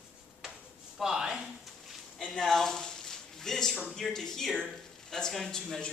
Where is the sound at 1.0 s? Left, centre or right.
Centre.